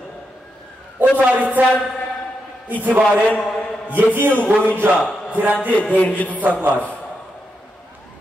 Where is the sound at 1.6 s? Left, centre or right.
Right.